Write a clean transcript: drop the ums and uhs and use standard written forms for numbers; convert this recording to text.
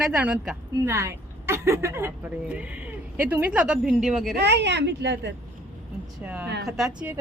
नाही जाणवत का? नाही. बापरे. हे तुम्हीच लावतात भेंडी वगैरे? नाही, आम्हीच लावतात. अच्छा. हा. खताची आहे.